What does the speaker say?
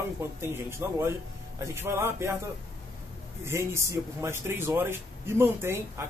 Enquanto tem gente na loja, a gente vai lá, aperta, reinicia por mais 3 horas e mantém a